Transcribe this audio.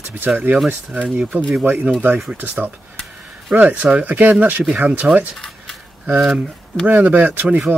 To be totally honest, and you'll probably be waiting all day for it to stop. Right, so again, that should be hand tight. Round about 25